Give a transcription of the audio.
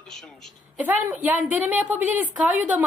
Düşünmüştüm. Efendim yani deneme yapabiliriz. Kayyu'da mı?